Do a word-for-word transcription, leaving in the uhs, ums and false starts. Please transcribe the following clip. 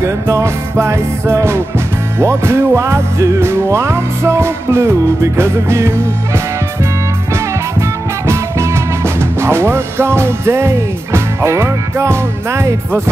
Nor spice, so what do I do? I'm so blue because of you. I work all day, I work all night for